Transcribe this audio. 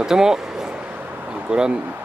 とてもご覧。